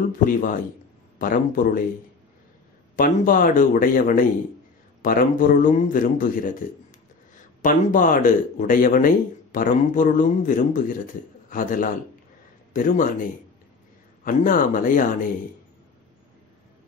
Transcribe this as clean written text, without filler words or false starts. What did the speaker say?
புரிவாய் பரம்பொருளே. பண்பாடு உடையவனை பரம்பொருளும் விரும்புகிறது. பண்பாடு உடையவனை பரம்பொருளும் விரும்புகிறது. ஆதலால் பெருமானே, அண்ணாமலையானே.